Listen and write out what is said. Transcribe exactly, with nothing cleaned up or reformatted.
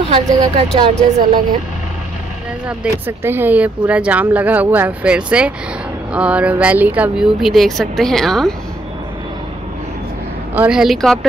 हर जगह का चार्जेस अलग है। आप देख सकते हैं ये पूरा जाम लगा हुआ है फिर से, और वैली का व्यू भी देख सकते हैं आप। और हेलीकॉप्टर।